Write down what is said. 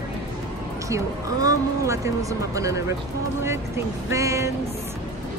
Que eu amo. Lá temos uma Banana Republic, tem Vans.